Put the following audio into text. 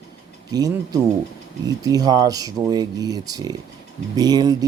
কিন্তু ইতিহাস রয়ে গিয়েছে। বেল।